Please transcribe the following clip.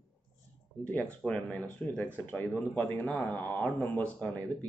Into x power n minus 2 இது etcetera. இது வந்து பார்த்தீங்கன்னா ஆட் நம்பர்ஸ்க்கான இது.